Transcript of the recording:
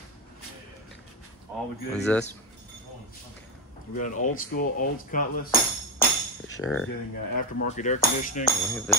All the goodies. What is this? We got an old school, old Cutlass. For sure. Getting aftermarket air conditioning. Look at this.